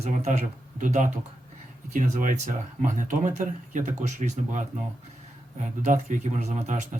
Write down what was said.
Завантажив додаток, який називається магнетометр. Є також різно багато додатків, які можна завантажити.